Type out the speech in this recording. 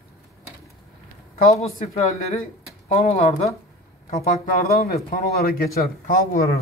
Kablo spiralleri panolarda kapaklardan ve panolara geçen kablolar.